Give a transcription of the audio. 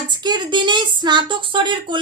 আজকের দিনেই স্নাতক স্তরের।